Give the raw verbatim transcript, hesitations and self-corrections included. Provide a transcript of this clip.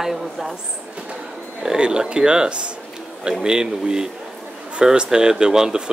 With us. Hey, lucky us. I mean, we first had the wonderful.